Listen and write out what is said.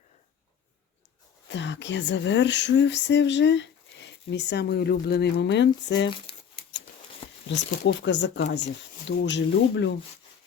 Так, я завершую все вже. Мій самий улюблений момент — це розпаковка заказів. Дуже люблю.